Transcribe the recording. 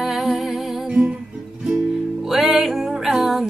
Waiting round.